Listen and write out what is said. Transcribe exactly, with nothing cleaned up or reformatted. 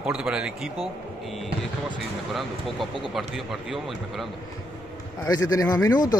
Aporte para el equipo y esto va a seguir mejorando, poco a poco, partido a partido, vamos a ir mejorando. A veces tenés más minutos.